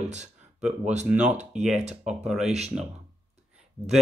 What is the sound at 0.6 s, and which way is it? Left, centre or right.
Speech, centre.